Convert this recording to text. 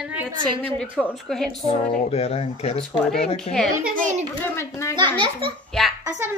Jeg tænkte nemlig på, at hun skulle hen så Jo, det er der en kattesko, der er tror, det er en der ikke det? kat. Det er en Men den er Nå, næste. Ja. Og så er der.